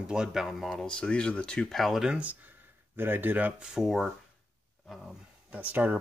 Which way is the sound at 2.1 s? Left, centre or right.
Right.